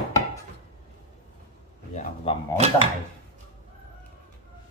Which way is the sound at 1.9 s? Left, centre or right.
Left.